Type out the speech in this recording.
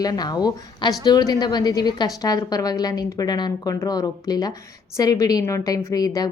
ನಾವು ಅಷ್ಟು ದೂರದಿಂದ ಬಂದಿದ್ದೀವಿ, ಕಷ್ಟ ಆದರೂ ಪರವಾಗಿಲ್ಲ ನಿಂತು ಬಿಡೋಣ ಅಂದ್ಕೊಂಡ್ರು. ಅವ್ರು ಒಪ್ಪಲಿಲ್ಲ. ಸರಿ ಬಿಡಿ, ಇನ್ನೊಂದು ಟೈಮ್ ಫ್ರೀ ಇದ್ದಾಗ.